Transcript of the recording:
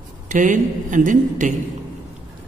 Tail and then tail.